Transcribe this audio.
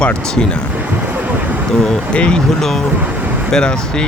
পারছি না। তো এই হলো প্যারাসিট।